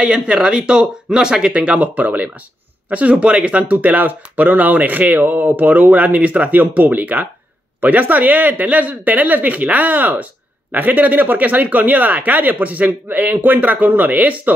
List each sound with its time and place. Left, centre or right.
0.0 s speech: centre; by 14.5 s right